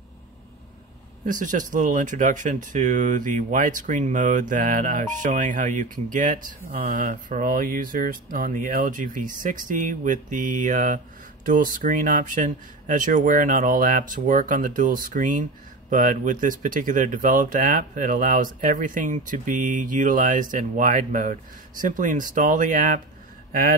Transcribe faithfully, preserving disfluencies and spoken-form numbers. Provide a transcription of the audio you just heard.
This is just a little introduction to the widescreen mode that I was showing how you can get uh, for all users on the L G V sixty with the uh, dual screen option. As you're aware, not all apps work on the dual screen, but with this particular developed app, it allows everything to be utilized in wide mode. Simply install the app, add